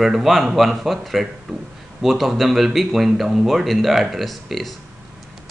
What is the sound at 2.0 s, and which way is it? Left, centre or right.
A man's voice, centre.